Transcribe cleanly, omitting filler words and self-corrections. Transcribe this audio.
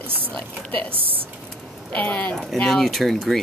Like this. And then you turn green.